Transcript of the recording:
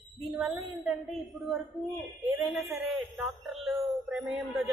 దీనివల్ల ఏంటంటే ఇప్పుడు వరకు ఏదైనా సరే డాక్టర్లు ప్రమేయంతో.